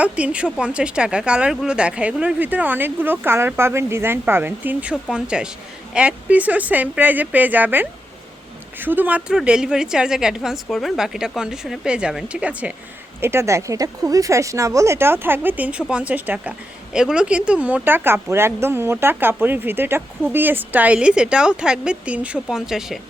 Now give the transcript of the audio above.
350 টাকা। কালারগুলো দেখা, এগুলোর ভিতরে অনেকগুলো কালার পাবেন, ডিজাইন পাবেন। 350, এক পিসও সেম প্রাইজে পেয়ে যাবেন। শুধুমাত্র delivery charge advance করবেন, বাকিটা কন্ডিশনে পেয়ে যাবেন, ঠিক আছে? এটা দেখে, এটা খুবই ফ্যাশনেবল, এটাও থাকবে 350 টাকা। এগুলো কিন্তু মোটা কাপড়, একদম মোটা কাপড়ের ভিতরে, এটা খুবই স্টাইলিশ, এটাও থাকবে 350-এ।